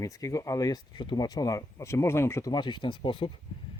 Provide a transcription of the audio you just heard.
Niemieckiego, ale jest przetłumaczona, znaczy można ją przetłumaczyć w ten sposób.